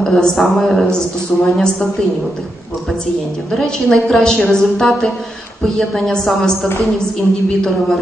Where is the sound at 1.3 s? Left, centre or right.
Left.